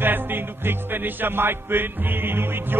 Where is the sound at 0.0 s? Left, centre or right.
Right.